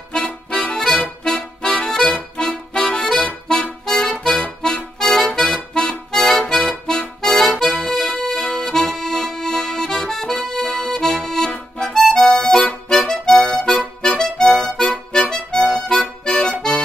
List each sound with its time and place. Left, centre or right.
0.2 s music: left; by 4.4 s centre
4.4 s accordion: centre
5.3 s music: centre
16.0 s music: left